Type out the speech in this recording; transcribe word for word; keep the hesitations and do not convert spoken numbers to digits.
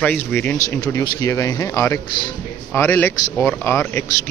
Priced variants introduce किए गए हैं, are x, R L x और are x.